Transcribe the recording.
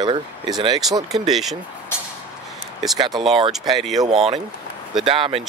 Is in excellent condition. It's got the large patio awning, the diamond